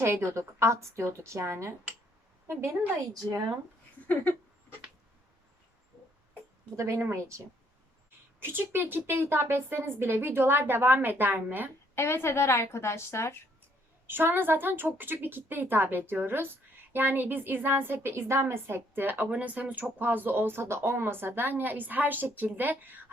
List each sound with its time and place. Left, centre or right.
0.0 s a woman's voice: right
3.0 s speech: right
4.0 s a sound: left
6.7 s a woman's voice: right
8.4 s speech: right
11.9 s a woman's voice: left
14.1 s speech: right